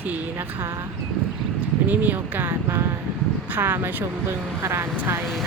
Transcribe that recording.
ถีนะคะ วันนี้มีโอกาสมา พามาชมบึงพลาญชัย